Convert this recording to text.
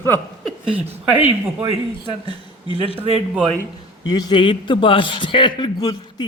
My boy is an illiterate boy. He is 8th bastard Gusti.